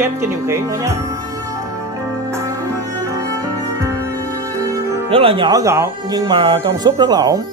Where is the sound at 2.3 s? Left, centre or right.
Centre.